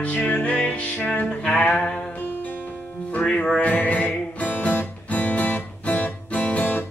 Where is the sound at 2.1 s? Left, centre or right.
Left.